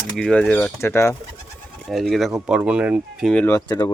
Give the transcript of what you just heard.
গিরিবাজের বাচ্চাটা। এদিকে দেখো পর্বণের ফিমেল বাচ্চাটা।